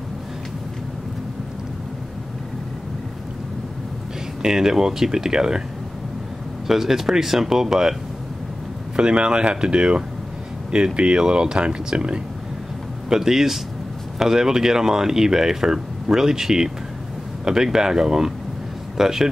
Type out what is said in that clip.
And it will keep it together. So it's pretty simple, but for the amount I'd have to do, it'd be a little time consuming. But these, I was able to get them on eBay for really cheap, a big bag of them. That should